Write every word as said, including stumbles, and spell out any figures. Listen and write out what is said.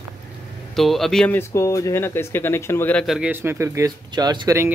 तो अभी हम इसको जो है ना इसके कनेक्शन वगैरह करके इसमें फिर गैस चार्ज करेंगे।